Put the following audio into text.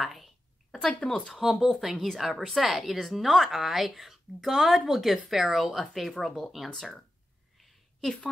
That's like the most humble thing he's ever said. It is not I. God will give Pharaoh a favorable answer. He